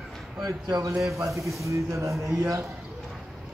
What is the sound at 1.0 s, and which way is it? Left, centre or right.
A man's voice, right.